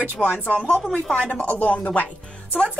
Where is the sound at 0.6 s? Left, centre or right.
Left.